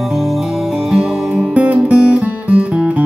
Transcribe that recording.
(no speech)